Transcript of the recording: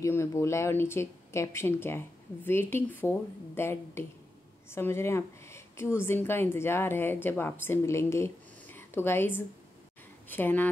में बोला है और नीचे कैप्शन क्या है, waiting for that day. समझ रहे हैं आप कि उस दिन का इंतज़ार है जब आपसे मिलेंगे। तो गाइज़ शहनाज।